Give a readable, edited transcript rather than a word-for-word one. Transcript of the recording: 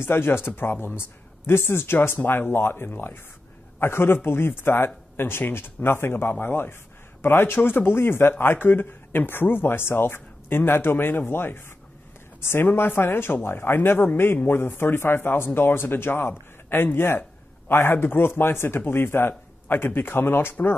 Digestive problems. This is just my lot in life. I could have believed that and changed nothing about my life. But I chose to believe that I could improve myself in that domain of life. Same in my financial life. I never made more than $35,000 at a job. And yet, I had the growth mindset to believe that I could become an entrepreneur.